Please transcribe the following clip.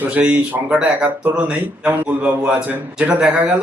তো সেই সংখ্যাটা ৭১ও নেই। যেমন ফুলবাবু আছেন, যেটা দেখা গেল।